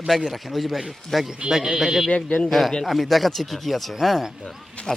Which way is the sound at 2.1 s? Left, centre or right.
Left.